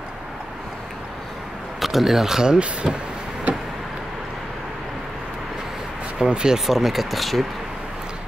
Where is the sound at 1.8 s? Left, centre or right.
Centre; by 3.0 s right.